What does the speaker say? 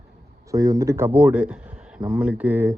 So இது வந்துட்டு cupboard. நம்மளுக்கு.